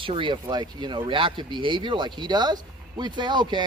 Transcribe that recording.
History of, like, you know, reactive behavior like he does, we'd say, okay,